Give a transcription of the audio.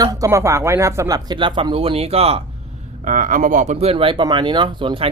ก็มาฝากไว้นะครับสำหรับเคล็ดลับความรู้วันนี้ก็ เอามาบอกเพื่อนๆไว้ประมาณนี้เนาะส่วนใคร